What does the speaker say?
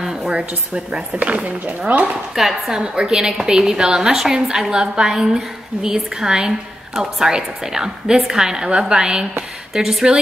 Or just with recipes in general. Got some organic BabyBella mushrooms. I love buying these kind. Oh, sorry, it's upside down. This kind I love buying. They're just really